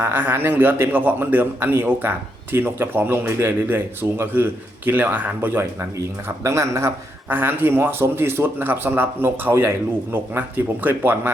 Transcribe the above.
อาหารยังเหลือเต็มกระเพาะเหมือนเดิมอันนี้โอกาสที่นกจะผอมลงเรื่อยๆเรื่อยๆสูงก็คือกินแล้วอาหารบ่ย่อยนั่นเองนะครับดังนั้นนะครับอาหารที่เหมาะสมที่สุดนะครับสำหรับนกเขาใหญ่ลูกนกนะที่ผมเคยป้อนมา